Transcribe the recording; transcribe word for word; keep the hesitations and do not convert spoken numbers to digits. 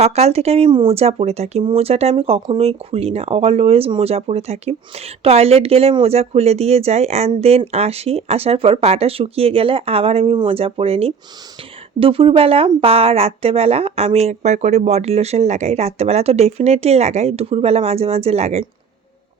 সকাল থেকে আমি মোজা পরে থাকি, মোজাটা আমি কখনোই খুলি না, অলওয়েজ মোজা পরে থাকি। টয়লেট গেলে মোজা খুলে দিয়ে যাই অ্যান্ড then আসি, আসার পর পাটা শুকিয়ে গেলে আবার আমি মোজা পরে নিই। দুপুরবেলা বা রাত্রেবেলা আমি একবার করে বডি লোশন লাগাই। রাত্রেবেলা তো ডেফিনেটলি লাগাই, দুপুরবেলা মাঝে মাঝে লাগাই।